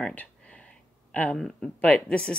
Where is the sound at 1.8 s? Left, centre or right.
Centre.